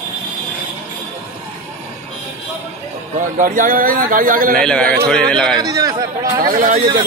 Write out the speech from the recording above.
गाड़ी आगे लगाइए ना, गाड़ी आगे नहीं लगाएगा, छोड़िए, नहीं लगाएगा। आगे लगाइए।